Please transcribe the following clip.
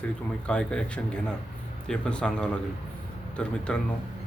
तरी तुम्ही काय काय ॲक्शन घेणार ते पण सांगावं लागेल. तर मित्रांनो.